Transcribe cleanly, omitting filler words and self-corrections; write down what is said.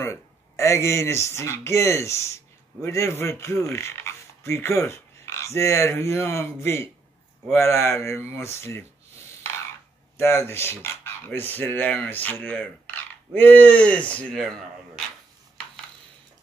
Against the gays, whatever Jews, because they are human beings. While I'm a Muslim. That is it. Wassalam, wassalam. Wassalam alaikum.